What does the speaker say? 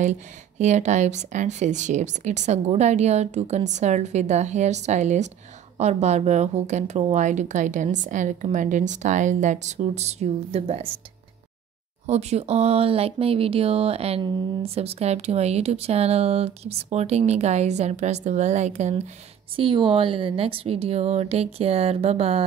hair types and face shapes. It's a good idea to consult with a hairstylist or barber who can provide guidance and recommended style that suits you the best. Hope you all like my video and subscribe to my YouTube channel. Keep supporting me guys and press the bell icon. See you all in the next video. Take care. Bye bye.